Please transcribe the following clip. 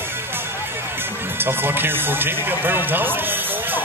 Tough luck here for Jamie. Got barreled down.